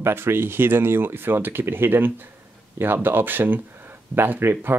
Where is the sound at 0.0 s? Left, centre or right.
Right.